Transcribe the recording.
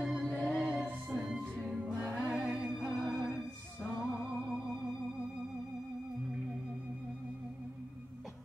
Listen to my heart's song.